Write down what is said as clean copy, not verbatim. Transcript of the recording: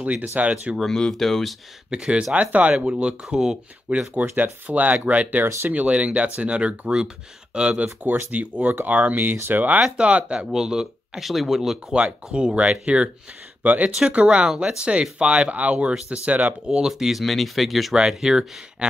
Decided to remove those because I thought it would look cool with, of course, that flag right there simulating that's another group of course, the Orc army. So I thought that would look quite cool right here. But it took around, let's say, 5 hours to set up all of these minifigures right here.